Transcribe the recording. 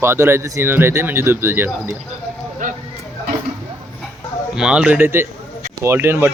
పాతలు అయితే సీనియర్ అయితే మంచిగా దొరుకుతుంది జర కొద్దిగా. మాల్ రేట్ అయితే క్వాలిటీని బట్టి.